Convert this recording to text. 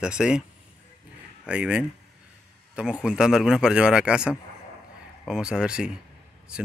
Así. Ahí ven. Estamos juntando algunas para llevar a casa. Vamos a ver si